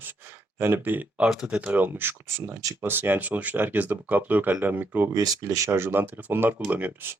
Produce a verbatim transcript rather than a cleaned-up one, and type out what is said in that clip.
Yani bir artı detay olmuş kutusundan çıkması. Yani sonuçta herkeste bu kablo yok. Hala micro U S B ile şarj olan telefonlar kullanıyoruz.